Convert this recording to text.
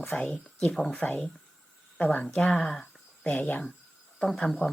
ใส จิตผ่องใส สว่างจ้า แต่ยังต้องทำความ